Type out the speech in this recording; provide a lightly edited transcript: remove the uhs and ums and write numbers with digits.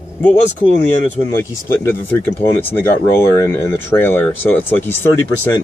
What was cool in the end is when like he split into the three components and they got Roller and the trailer. So it's like he's 30%